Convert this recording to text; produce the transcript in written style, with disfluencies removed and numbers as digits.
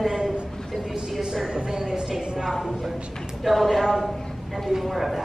And then if you see a certain thing is taking off, you can double down and do more of that.